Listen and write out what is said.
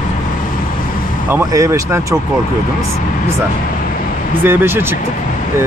Ama E5'ten çok korkuyordunuz. Güzel. Biz E5'e çıktık.